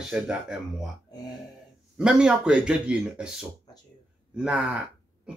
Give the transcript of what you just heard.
Hyɛ da mmoa. Mɛme akɔ adwadie no so na.